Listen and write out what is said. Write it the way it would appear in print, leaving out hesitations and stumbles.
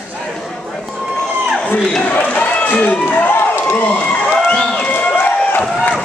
3, 2, 1, time.